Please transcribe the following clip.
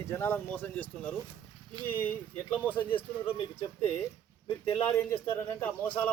జనాలను మోసం చేస్తున్నారు. ఇవి ఎట్లా మోసం చేస్తున్నారో మీకు చెప్తే మీరు తెల్లారి ఏం చేస్తారని అంటే ఆ మోసాల.